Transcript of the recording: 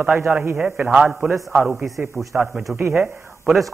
बताई जा रही है। फिलहाल पुलिस आरोपी से पूछताछ में जुटी है। पुलिस।